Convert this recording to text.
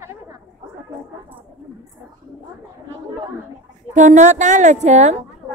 Download lho, Jeng.